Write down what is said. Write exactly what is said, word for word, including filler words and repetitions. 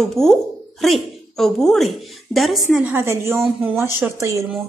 عبوري عبوري. درسنا لهذا اليوم هو شرطي المرور.